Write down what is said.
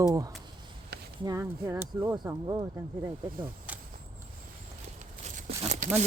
ย่างเทื่อละโล 2 โล จั่งสิได้จักดอก มา